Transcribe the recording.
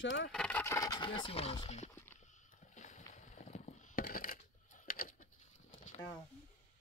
چرا؟ چه سیمانش کنیم؟